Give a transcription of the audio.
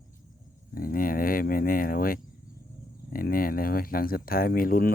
ไม่แน่เลย ไม่แน่เลยเว้ย ไม่แน่เลยเว้ย หลังสุดท้ายมีลุ้น